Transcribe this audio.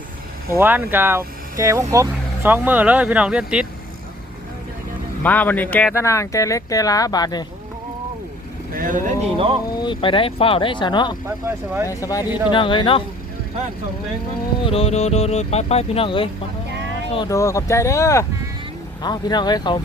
เมื่อวานก็แกวงกบสองมือเลยพี่น้องเรียนติด มาวันนี้แกตะนางแกเล็กแกล้าบาทนี่ แต่เลยได้นี่เนาะ โอ้ยไปได้ฟ้าวได้ซะเนาะ ไปไปสบาย ไปสบายดีพี่น้องเอ้ยเนาะ ท่านส่งแรง โอ้โดยโดยโดยโดยไปไปพี่น้องเอ้ยโอ้โดยขอบใจเด้อเอาพี่น้องเอ้ยเขา